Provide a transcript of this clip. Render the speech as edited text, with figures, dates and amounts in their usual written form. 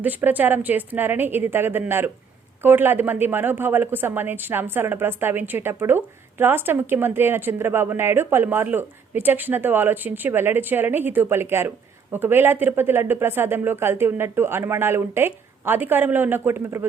దుష్ప్రచారం చేస్తున్నారని ఇది తగదన్నారు. కోట్లాది మంది మనోభావాలకు సంబంధించిన అంశాలను ప్రస్తావించేటప్పుడు రాష్ట్ర ముఖ్యమంత్రి అయిన చంద్రబాబు నాయుడు పలుమార్లు విచక్షణతో ఆలోచించి వెల్లడి చేయాలని హితవు పలికారు. ఒకవేళ తిరుపతి లడ్డు ప్రసాదంలో కల్తీ ఉన్నట్టు అనుమానాలు ఉంటే అధికారంలో ఉన్న కూటమి ప్రభుత్వం.